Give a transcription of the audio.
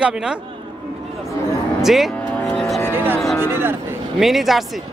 গাবি না? জি, mini jersey.